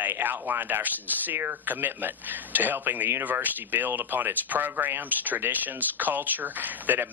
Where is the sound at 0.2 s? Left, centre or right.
Right.